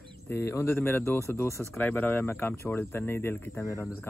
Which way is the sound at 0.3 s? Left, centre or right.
Left.